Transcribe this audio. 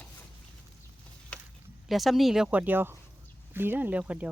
เหลือซ้ำนี่เหลือขวดเดียว ดีนะเหลือขวดเดียว